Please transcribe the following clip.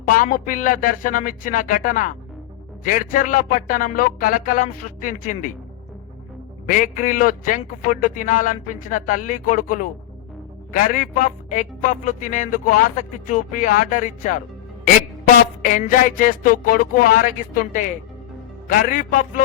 పాము పిల్ల దర్శనమిచ్చిన ఘటన జడ్చర్ల పట్టణంలో కలకలం సృష్టించింది. బేకరీలో జంక్ ఫుడ్ తినాలనిపించిన తల్లి కొడుకులు curry puff, egg పఫ్లు తినేందుకు ఆసక్తి చూపి ఆర్డర్ ఇచ్చారు. Egg puff enjoy చేస్తూ కొడుకు ఆరగిస్తుంటే కర్రీ పఫ్లో